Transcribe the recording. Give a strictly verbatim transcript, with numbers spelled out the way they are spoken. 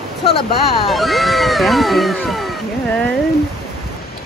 Talaba. Yan, ayan siya. Yan.